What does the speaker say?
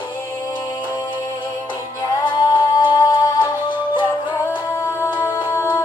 Меня до.